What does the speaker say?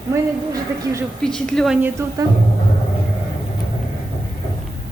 Ми не дуже такі вже впечатлені тут.